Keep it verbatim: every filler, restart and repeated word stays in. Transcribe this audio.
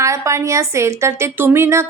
पाणी असेल तर ते तुम्ही न.